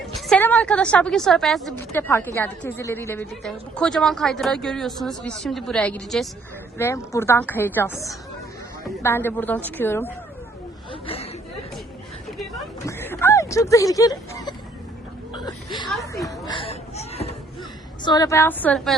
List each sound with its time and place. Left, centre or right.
0.3 s a woman's voice: centre
11.0 s chatter: left
12.8 s a sound: centre
15.3 s whimper: centre
16.5 s a sound: left
18.0 s a woman's voice: centre